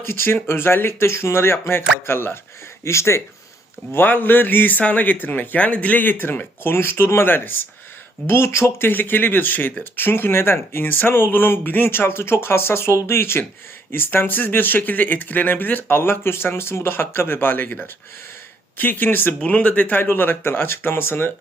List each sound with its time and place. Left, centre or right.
0.0 s speech: left
2.8 s speech: left
3.9 s speech: left
19.5 s speech: left
20.0 s speech: left